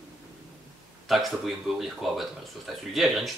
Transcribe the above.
Так, чтобы им было легко об этом рассуждать. У людей ограниченный